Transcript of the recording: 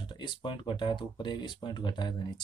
इस पॉइंट को हटाया तो ऊपर एक, इस पॉइंट को हटाया तो नीचे।